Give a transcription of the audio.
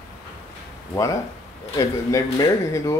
Why not? If the Native Americans can do